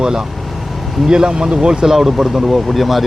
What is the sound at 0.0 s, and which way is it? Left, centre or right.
Speech, right.